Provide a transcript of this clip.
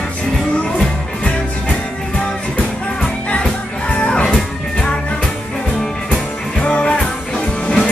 She moves and she really moves, she love.